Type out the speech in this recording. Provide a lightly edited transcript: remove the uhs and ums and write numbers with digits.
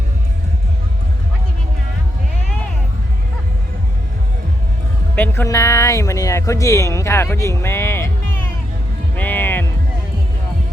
ว่าจะเป็นงามเด้ เป็นคุณนายมื้อนี้นะ คุณหญิงค่ะ คุณหญิงแม่ แม่ แม่น